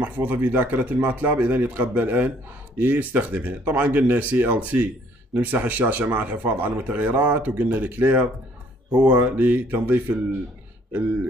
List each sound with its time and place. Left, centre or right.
0.0 s speech: right